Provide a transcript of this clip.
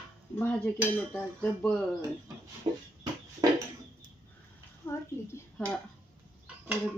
भाज्या केल्या तर डबल. वाटली की. हा, परत.